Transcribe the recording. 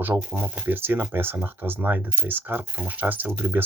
Жовклому папірці написано: "Хто знайде цей скарб, тому щастя у дріб'язковому".